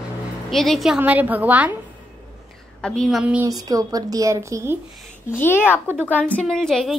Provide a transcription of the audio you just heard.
ये देखिए हमारे भगवान, अभी मम्मी इसके ऊपर दिया रखेगी। ये आपको दुकान से मिल जाएगा।